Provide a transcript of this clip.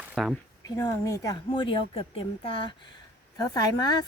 สาม พี่น้องนี่จ้ะหมู่เดียวเกือบเต็มตา สาวสายมา